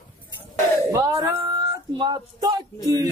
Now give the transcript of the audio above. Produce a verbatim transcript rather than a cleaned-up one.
Bharat Mata ki.